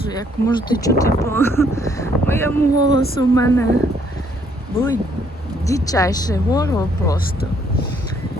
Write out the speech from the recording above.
Як можете чути по моєму голосу, в мене болить дичайше горло просто.